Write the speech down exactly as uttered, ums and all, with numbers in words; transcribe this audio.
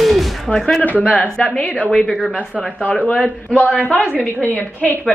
Well, I cleaned up the mess. That made a way bigger mess than I thought it would. Well, and I thought I was gonna be cleaning up cake, but